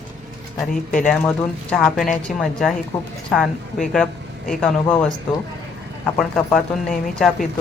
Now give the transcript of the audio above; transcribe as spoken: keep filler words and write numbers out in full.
तर ही पेल्यांमधून चहा पिण्याची मज्जा ही खूप छान वेगळा एक अनुभव असतो. आपण कपातून नेहमी चहा पितो.